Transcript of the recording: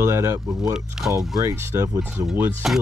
Fill that up with what's called great stuff, which is a wood seal.